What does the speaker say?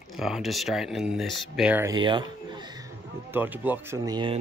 So I'm just straightening this bearer here. The dodger blocks in the end.